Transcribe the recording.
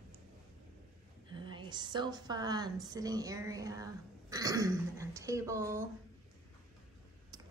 A nice sofa and sitting area and table.